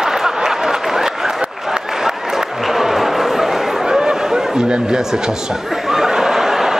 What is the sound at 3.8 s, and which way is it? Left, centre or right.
Chatter, centre.